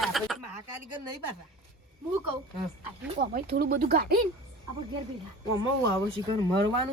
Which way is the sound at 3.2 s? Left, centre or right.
Right.